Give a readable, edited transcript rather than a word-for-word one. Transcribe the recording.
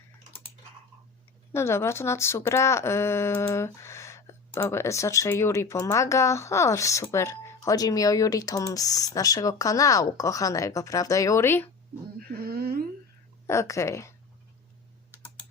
No dobra, to Natsu gra. Znaczy Yuri pomaga. O, super. Chodzi mi o Yuri tą z naszego kanału kochanego, prawda, Yuri? Mhm. Okej.